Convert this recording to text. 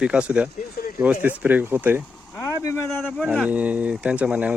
पीक असू द्या, व्यवस्थित स्प्रे होत आहे. हा भीमा दादा, बोल ना. आणि त्यांच्या म्हणण्यानुसार.